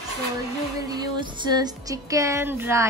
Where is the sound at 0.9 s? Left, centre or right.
Centre.